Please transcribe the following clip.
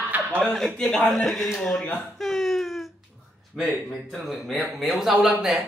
මම බිත්තිය ගහන්න යන කෙලින්ම ඕක ටිකක්. මේ මෙච්චර මේ උස අවුලක් නෑ.